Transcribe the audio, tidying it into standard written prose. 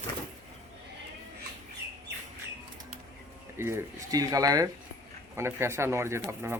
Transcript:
এই যে স্টিল কালারের, মানে ফ্যাসা নর যেটা আপনারা।